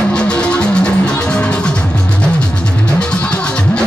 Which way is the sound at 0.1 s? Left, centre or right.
Centre.